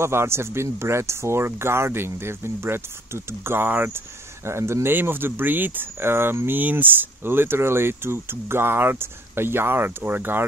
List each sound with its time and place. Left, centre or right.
0.0 s speech: right